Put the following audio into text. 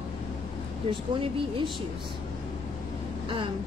There's going to be issues.